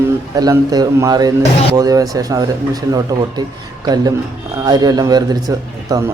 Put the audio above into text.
എല്ലാം മാറിയെന്ന് ബോധ്യമായ ശേഷം അവർ മെഷീനിലോട്ട് കൊട്ടി കല്ലും അരിയെല്ലാം വേർതിരിച്ച് തന്നു.